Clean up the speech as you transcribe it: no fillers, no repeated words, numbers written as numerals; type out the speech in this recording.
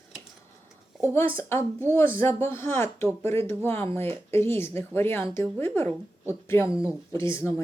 У вас або забагато перед вами різних варіантів вибору, от прям, ну, різноманітних.